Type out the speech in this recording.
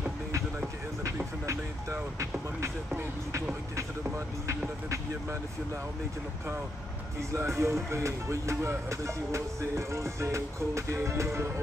My name, then I get in the booth and I lay it down. Mummy said maybe you gotta get to the money. You'll never be a man if you're not out making a pound. He's like, yo, babe, where you at? I bet he won't say it, won't say it. Cold game, you don't know.